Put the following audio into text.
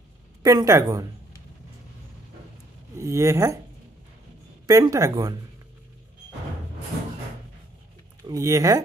Pentagon, ये है pentagon, ये है।